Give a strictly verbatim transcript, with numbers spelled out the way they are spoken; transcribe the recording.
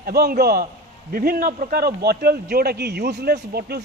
ଏବଂ ବିଭିନ୍ନ ପ୍ରକାର ବଟଲ, ଯେଉଁଟାକି ୟୁଜଲେସ୍ ବଟଲ୍ସ।